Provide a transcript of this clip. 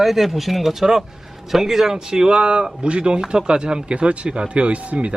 사이드에 보시는 것처럼 전기장치와 무시동 히터까지 함께 설치가 되어 있습니다.